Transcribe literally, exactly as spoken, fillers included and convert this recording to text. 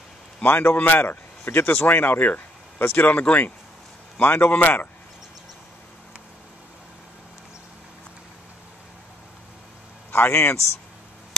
Mind over matter. Forget this rain out here. Let's get on the green. Mind over matter. High hands.